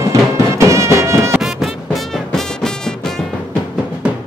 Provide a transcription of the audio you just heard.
(no speech)